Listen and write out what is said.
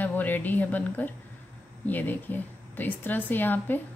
वो रेडी है बनकर। ये देखिए, तो इस तरह से यहाँ पे।